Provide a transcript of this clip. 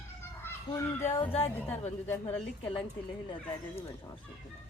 Phone দেও যাই দিতে পারবেন, যদি আপনারা লিখে লাইন দিলে হলে যাই দিয়ে দিবেন, সমস্যা কি?